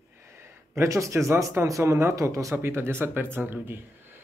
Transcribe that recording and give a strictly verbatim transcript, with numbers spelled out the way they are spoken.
Prečo ste zastancom NATO? To sa pýta desať percent ľudí.